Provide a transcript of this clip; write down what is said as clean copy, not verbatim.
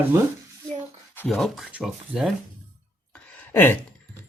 Mı? Yok. Yok. Çok güzel. Evet.